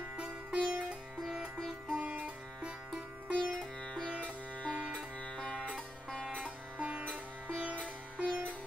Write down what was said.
(no speech)